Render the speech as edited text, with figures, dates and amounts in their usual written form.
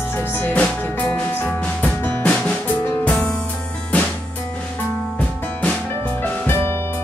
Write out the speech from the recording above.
Все ветки кунти.